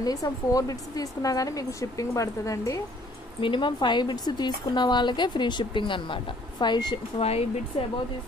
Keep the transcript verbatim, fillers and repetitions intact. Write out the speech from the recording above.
కనీసం four bits తీసుకున్నా కానీ మీకు షిప్పింగ్ పడుతుందండి. Minimum five bits తీసుకున్న వాళ్ళకే ఫ్రీ షిప్పింగ్ అనమాట. Five five bits above.